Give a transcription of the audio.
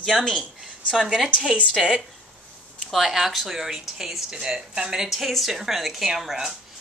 Yummy. So I'm going to taste it. Well, I actually already tasted it, but I'm going to taste it in front of the camera.